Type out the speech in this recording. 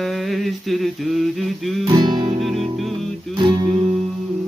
Do do do do do do do do do.